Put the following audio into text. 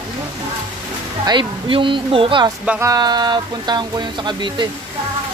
Ay, yung bukas, baka puntahan ko yung sa Cavite.